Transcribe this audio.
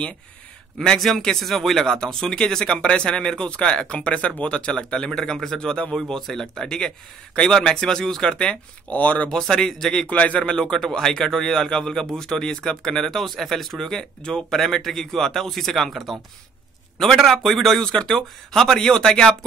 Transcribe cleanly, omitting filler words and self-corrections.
है, maximum cases में वही लगाता हूँ। सुन के जैसे कंप्रेसर है, मेरे को उसका कंप्रेसर बहुत अच्छा लगता है, लिमिटर कंप्रेसर जो होता है वो भी बहुत सही लगता है, ठीक है। कई बार मैक्सिमस यूज करते हैं और बहुत सारी जगह इक्वलाइजर में लो cut, high cut और ये हल्का फुल्का बूस्ट और ये इसका करना रहता है, उस FL studio के जो पैरामीट्रिक EQ आता है उसी से काम करता हूँ। नो मैटर आप कोई भी डॉ यूज करते हो, हाँ, पर यह होता है कि आपको।